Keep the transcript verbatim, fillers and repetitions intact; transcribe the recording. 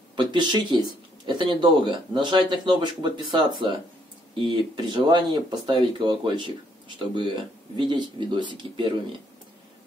Подпишитесь, это недолго. Нажать на кнопочку подписаться и при желании поставить колокольчик, чтобы видеть видосики первыми.